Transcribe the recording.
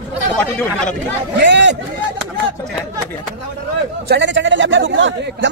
ये चढण्याचे चढण्याचे लेफ्ट.